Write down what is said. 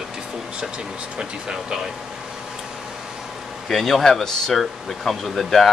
Default settings 20 thou die. Okay, and you'll have a cert that comes with the die.